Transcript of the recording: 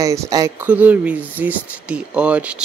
Guys, I couldn't resist the urge.